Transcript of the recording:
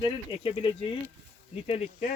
Ekebileceği nitelikte.